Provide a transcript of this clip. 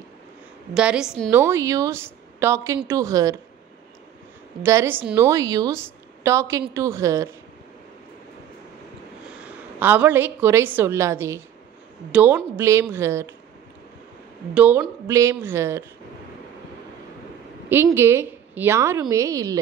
There is no use talking to her. There is no use talking to her. அவளை குறை சொல்லாதே. Don't blame her. Don't blame her. இங்கே யாருமே இல்லை.